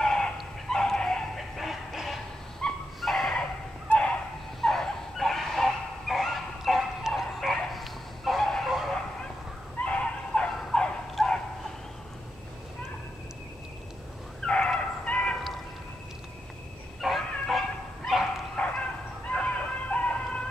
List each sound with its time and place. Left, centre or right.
0.0 s dog: centre
4.6 s dog: centre
9.8 s a sound: centre
10.7 s turkey: centre
11.2 s bow-wow: centre
14.4 s fowl: centre
17.0 s bow-wow: centre
18.6 s fowl: left